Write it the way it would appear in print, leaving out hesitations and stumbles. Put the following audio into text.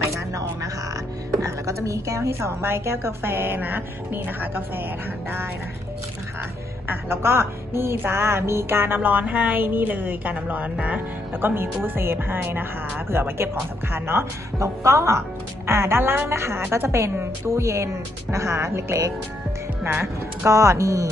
ไปด้านนอกนะคะแล้วก็จะมีแก้วให้2ใบแก้วกาแฟนะนี่นะคะ กาแฟทานได้นะคะ แล้วก็นี่จ้ามีการน้ำร้อนให้นี่เลยการน้ำร้อนนะ แล้วก็มีตู้เซฟให้นะคะเผื่อไว้เก็บของสำคัญเนาะแล้วก็ด้านล่างนะคะก็จะเป็นตู้เย็นนะคะเล็กๆนะก็นี่